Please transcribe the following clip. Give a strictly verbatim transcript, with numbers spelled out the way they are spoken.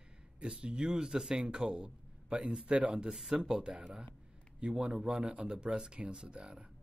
Is to use the same code, but instead on the simple data, you want to run it on the breast cancer data.